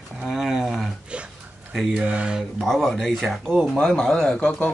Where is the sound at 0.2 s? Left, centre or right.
Centre.